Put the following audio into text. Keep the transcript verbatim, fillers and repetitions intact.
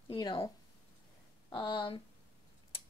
You know. Um,